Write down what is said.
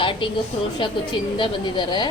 Starting crochet ಕುಚ್ಚಿಂದ ಬಂದಿದ್ದಾರೆ.